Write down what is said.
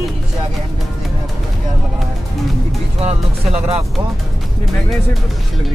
नीचे आगे हैंडल देख रहे हैं, पूरा क्या लग रहा है। ये बीच वाला लुक से लग रहा है आपको। मैग्नेट अच्छी लग रही।